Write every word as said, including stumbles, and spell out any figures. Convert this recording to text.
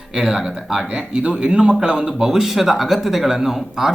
ಹೇಳಲಾಗುತ್ತೆ. ಹಾಗೆ ಇದು ಹೆಣ್ಣು ಮಕ್ಕಳ ಒಂದು ಭವಿಷ್ಯದ ಅಗತ್ಯತೆಗಳನ್ನು.